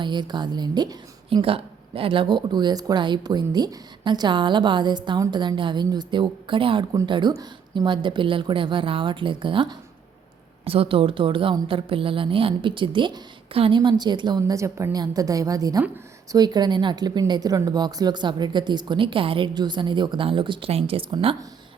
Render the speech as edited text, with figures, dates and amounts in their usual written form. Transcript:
అయ్యేది కాదులేండి. ఇంకా ఎలాగో 2 years కూడా అయిపోయింది. నాకు చాలా బాధేస్తూ ఉంటుందండి అవిని చూస్తే. ఒక్కడే ఆడుకుంటాడు. ఈ మధ్య పిల్లలు కూడా ఎవరు రావట్లేదు కదా, సో తోడు తోడుగా ఉంటారు పిల్లలని అనిపించిద్ది. కానీ మన చేతిలో ఉందా చెప్పండి, అంత దైవాధీనం. సో ఇక్కడ నేను అట్ల పిండి అయితే 2 బాక్సులోకి సపరేట్గా తీసుకొని క్యారెట్ జ్యూస్ అనేది ఒక దానిలోకి స్ట్రైన్ చేసుకున్నా.